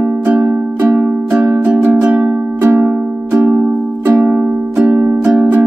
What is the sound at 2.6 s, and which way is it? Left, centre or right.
Music, right.